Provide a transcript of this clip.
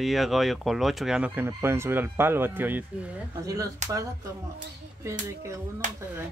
Y gallo colocho, que ya no que me pueden subir al palo, tío. Así los pasa como fíjese que uno se da.